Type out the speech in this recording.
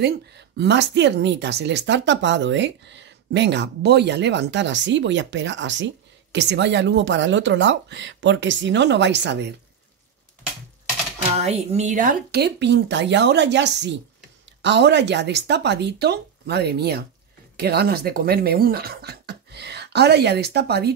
Más tiernitas, el estar tapado, ¿eh? Venga, voy a levantar así, voy a esperar así, que se vaya el humo para el otro lado, porque si no, no vais a ver. Ahí, mirar qué pinta. Y ahora ya sí. Ahora ya destapadito. Madre mía, qué ganas de comerme una. Ahora ya destapadito.